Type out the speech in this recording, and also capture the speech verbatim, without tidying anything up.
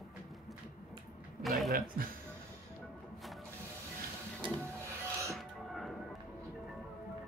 Like that.